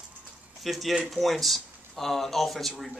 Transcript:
58 points on offensive rebound.